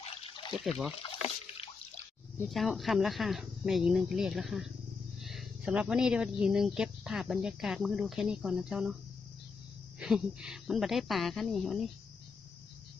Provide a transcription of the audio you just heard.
เก็บไปบ่ นี่เจ้า ค่ำแล้วค่ะ แม่หญิงหนึ่งจะเรียกแล้วค่ะ สำหรับวันนี้เดี๋ยวหญิงหนึ่งเก็บภาพบรรยากาศมาให้ดูแค่นี้ก่อนนะเจ้าเนาะ มันบ่ได้ป๋าค่ะนี่วันนี้